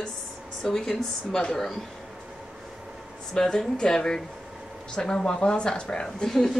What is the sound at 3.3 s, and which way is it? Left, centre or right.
Speech, centre.